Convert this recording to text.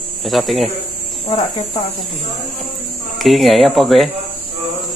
Wis apik ngene. Ora ketok aku. Ki nggawe apa kowe?